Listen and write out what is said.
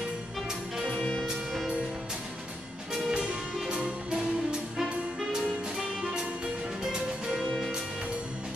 (no speech)